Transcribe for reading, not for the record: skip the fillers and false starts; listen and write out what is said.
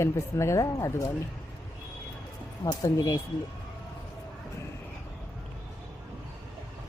కనిపిస్తుంది కదా, అదిగోండి మొత్తం తినేసింది.